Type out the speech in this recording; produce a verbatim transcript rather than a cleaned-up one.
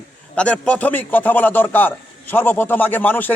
তাদের প্রথমেই কথা বলা দরকার। সর্বপ্রথম আগে মানুষের।